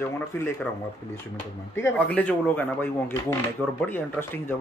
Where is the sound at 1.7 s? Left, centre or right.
Centre.